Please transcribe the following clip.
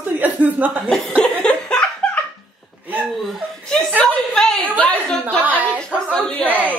Yes, it's not. Ooh. She's so fake, guys. Don't ever trust Aaliyah.